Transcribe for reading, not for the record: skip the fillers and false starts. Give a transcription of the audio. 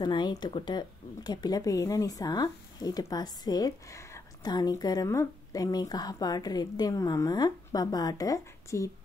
ලස්සනයි. එතකොට කැපිලා පේන නිසා. ඊට පස්සේ තනිකරම දැන් මේ කහ පාට රෙද්දෙන් මම බබාට.